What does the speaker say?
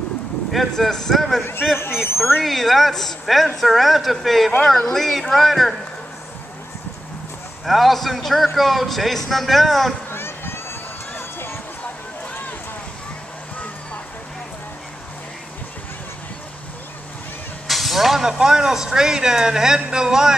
It's a 7:53. That's Spencer Antifev, our lead rider. Allison Turco chasing them down. We're on the final straight and heading to the line.